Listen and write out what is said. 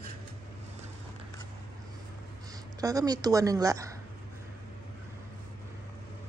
จอยก็มีตัวหนึ่งละ